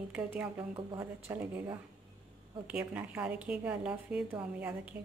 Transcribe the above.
उम्मीद करती हूँ आप लोगों को बहुत अच्छा लगेगा। ओके, अपना ख्याल रखिएगा। अल्लाह हाफिज़, दुआ में याद रखिएगा।